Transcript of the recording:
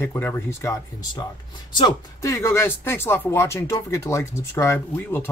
Pick whatever he's got in stock. So there you go, guys. Thanks a lot for watching. Don't forget to like and subscribe. We will talk.